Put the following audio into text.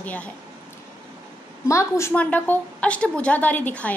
गया है। माँ कूष्मांडा को अष्टभुजाधारी दिखाया।